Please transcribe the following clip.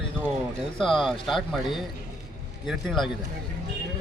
ಇದು ಕೆಲಸ ಸ್ಟಾರ್ಟ್ ಮಾಡಿ 2 ತಿಂಗಳಾಗಿದೆ.